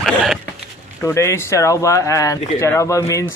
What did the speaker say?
Today is Cheiraoba, and Cheiraoba means